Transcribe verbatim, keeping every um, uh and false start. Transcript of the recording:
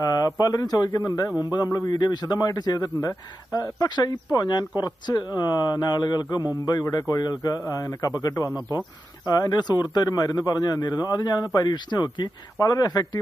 പലരും ചോദിക്കുന്നുണ്ട്, മുമ്പ് നമ്മൾ വീഡിയോ വിശദമായിട്ട് ചെയ്തിട്ടുണ്ട്. പക്ഷേ ഇപ്പോൾ ഞാൻ കുറച്ച് നാളുകൾക്ക് മുമ്പ് ഇവിടെ കോഴികൾക്ക് അങ്ങനെ കഫക്കെട്ട് വന്നപ്പോൾ എൻ്റെ ഒരു സുഹൃത്ത് ഒരു മരുന്ന് പറഞ്ഞു തന്നിരുന്നു. അത് ഞാനൊന്ന് പരീക്ഷിച്ച് നോക്കി, വളരെ എഫക്റ്റീവ്.